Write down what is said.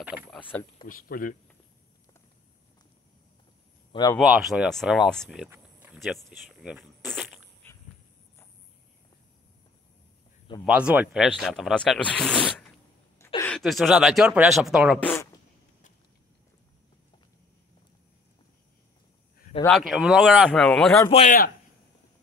Там, господи. У меня было, что я срывал себе это в детстве еще. Мозоль, понимаешь, я там рассказываю. То есть уже натер, понимаешь, а потом уже... И так много раз мы шампуне.